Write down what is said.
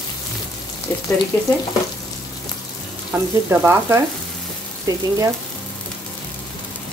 इस तरीके से हम इसे दबा कर सेकेंगे। अब।